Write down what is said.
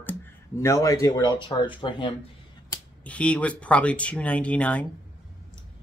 No idea what I'll charge for him. He was probably $2.99.